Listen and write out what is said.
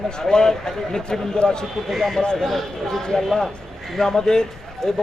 সবাই নেতৃবৃন্দরা শিবপুর থেকে আমরা এখানে এসেছি। আল্লাহ, তুমি আমাদের এই।